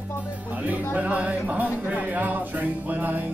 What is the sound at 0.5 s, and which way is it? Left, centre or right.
Music, right.